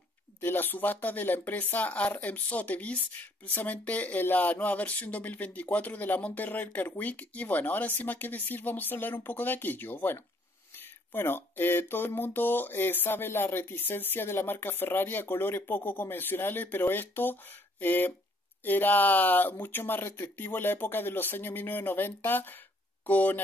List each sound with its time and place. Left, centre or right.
0.4 s speech: left